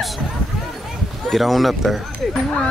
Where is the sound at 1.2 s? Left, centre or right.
Centre.